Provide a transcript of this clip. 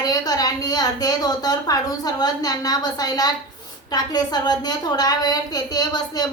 पहारेकऱ्यांनी अर्धे धोतर फाडून सर्वज्ञांना बसायला टाकले. सर्वज्ञ थोडा वेळ तेथे बसले.